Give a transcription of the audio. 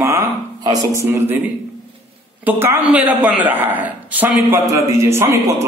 माँ अशोक सुंदर देवी, तो काम मेरा बन रहा है, स्वामी पत्र दीजिए, स्वामी पत्र।